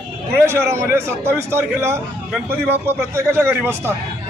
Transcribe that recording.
धुळे शहरामध्ये 27 तारखेला गणपती बाप्पा प्रत्येकाच्या घरी बसतात.